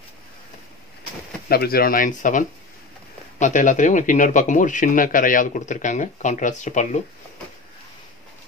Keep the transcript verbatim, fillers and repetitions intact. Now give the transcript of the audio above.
Double zero nine seven. மற்ற எல்லாத்துலேயும் உங்களுக்கு இன்னொரு பக்கமும் ஒரு சின்ன கரையாவது கொடுத்துருக்காங்க. கான்ட்ராஸ்ட் பல்லு.